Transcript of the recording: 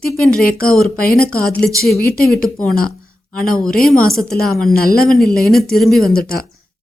பெண் ரேகா ஒரு பையனை காதலிச்சு வீட்டை விட்டு போனா. ஆனால் ஒரே மாசத்துல அவன் நல்லவன் இல்லைன்னு திரும்பி வந்துட்டா.